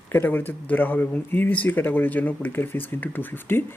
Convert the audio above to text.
ক্যাটাগরিতে ধরা হবে এবং ইবিসি ক্যাটাগরির জন্য পরীক্ষার ফিস কিন্তু 250।